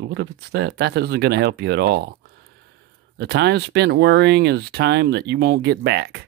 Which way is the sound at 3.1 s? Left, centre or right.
Right.